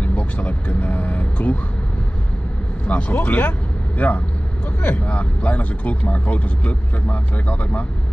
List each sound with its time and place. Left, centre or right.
0.0 s vehicle: left
2.9 s speech: left
4.0 s speech: left